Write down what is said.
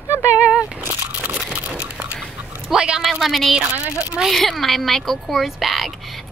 I'm back. Well, I got my lemonade on my Michael Kors bag.